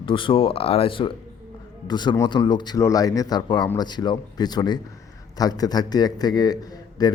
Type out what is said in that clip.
200 250 200-র মতন লোক ছিল লাইনে। তারপর আমরা ছিলাম পেছনে। থাকতে থাকতে 1 থেকে 1.5।